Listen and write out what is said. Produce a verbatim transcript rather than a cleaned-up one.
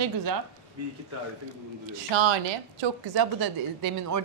Ne güzel. Bir iki tarifini bulunduruyorum. Şahane. Çok güzel. Bu da de- demin orada.